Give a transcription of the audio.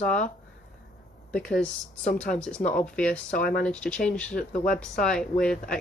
are, because sometimes it's not obvious. So I managed to change the website with